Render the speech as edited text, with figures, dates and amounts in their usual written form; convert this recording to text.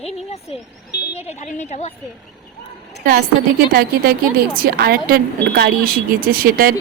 এই মিমি আছে, এই মেয়েটা, ধারের মেয়েটাও আছে। রাস্তার দিকে তাকিয়ে তাকিয়ে দেখছি আর একটা গাড়ি এসে গিয়েছে, সেটা।